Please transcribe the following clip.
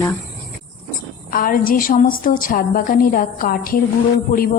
না। আর যে সমস্ত ছাদ বাগানিরা কাঠের গুঁড়োর পরিবর্তে